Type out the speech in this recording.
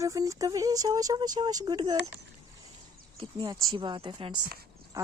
Finish करो, finish, शाबाश शाबाश शाबाश, गुड गर्ल। कितनी अच्छी बात है फ्रेंड्स।